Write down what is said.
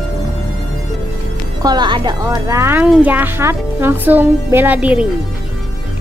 Kalau ada orang jahat langsung bela diri.